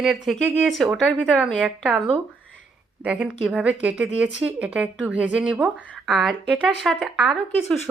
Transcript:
থেকে গিয়েছে, ওটার ভিতর আমি একটা আলু দেখেন কিভাবে কেটে দিয়েছি, এটা একটু ভেজে নিব। আর এটার সাথে আরও কিছু।